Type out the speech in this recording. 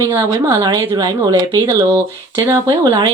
င်္ဂလာပွဲမှာလာတဲ့သူတိုင်းကိုလည်းပေးသလိုဒင်နာပွဲကိုလာတဲ့